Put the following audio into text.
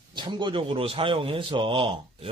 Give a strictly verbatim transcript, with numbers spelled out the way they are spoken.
참고적으로 사용해서.